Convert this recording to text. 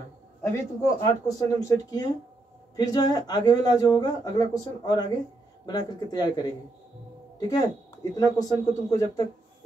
अभी तुमको 8 क्वेश्चन हम सेट किए हैं, फिर जो है आगे वाला जो होगा अगला क्वेश्चन और आगे बना करके तैयार करेंगे, ठीक है। इतना क्वेश्चन को तुमको जब तक।